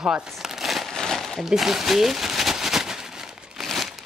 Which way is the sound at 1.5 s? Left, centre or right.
Centre.